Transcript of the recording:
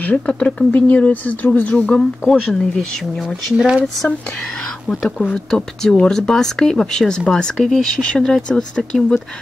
Которые комбинируются друг с другом. Кожаные вещи мне очень нравятся. Вот такой вот топ Dior с баской. Вообще с баской вещи еще нравятся. Вот с таким вот.